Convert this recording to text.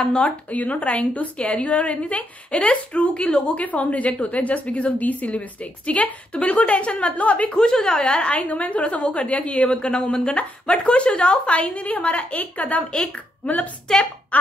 Am not trying to scare you or anything, it is true कि लोगों के form reject होते हैं just because of these silly mistakes, ठीक है। तो बिल्कुल टेंशन मत लो, अभी खुश हो जाओ यार। I know मैंने थोड़ा सा वो कर दिया कि ये मत करना वो मत करना, बट खुश हो जाओ। फाइनली हमारा एक कदम, एक मतलब स्टेप।